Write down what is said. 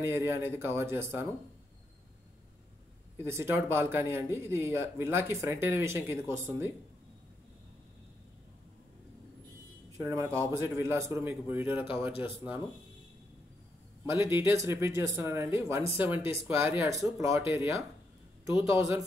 Area అనేది cover చేస్తాను. ఇది సిట్అవుట్ బాల్కనీ అండి. ఇది విల్లాకి ఫ్రంట్ ఎలివేషన్ కిందకి వస్తుంది. చూడండి, మనకు ఆపోజిట్ విల్లాస్ కూడా మీకు వీడియోలో కవర్ చేస్తున్నాను. మళ్ళీ డీటెయిల్స్ రిపీట్ చేస్తున్నానండి. 170 square yards plot area, 2000.